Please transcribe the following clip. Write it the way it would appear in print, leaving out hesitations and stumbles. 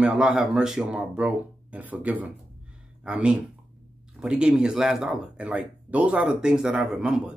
May Allah have mercy on my bro and forgive him. I mean, but he gave me his last dollar. And like, those are the things that I remember.